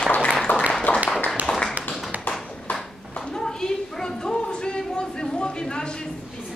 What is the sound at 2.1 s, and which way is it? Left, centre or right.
Tap, right.